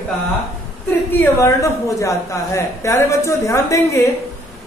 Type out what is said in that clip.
का तृतीय वर्ण हो जाता है। प्यारे बच्चों ध्यान देंगे।